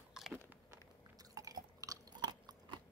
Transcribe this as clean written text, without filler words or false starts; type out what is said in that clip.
(no speech)